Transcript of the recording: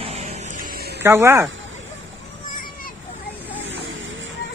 क्या हुआ?